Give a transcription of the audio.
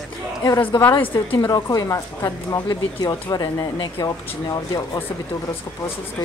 Evo, razgovarali ste o tim rokovima kad bi mogle biti otvorene neke općine ovdje, osobito u Brodsko-posavskoj.